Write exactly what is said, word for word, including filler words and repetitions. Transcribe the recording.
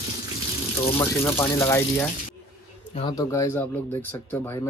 तो मशीन में पानी लगा ही दिया है। यहाँ तो गाइस आप लोग देख सकते हो भाई मैं।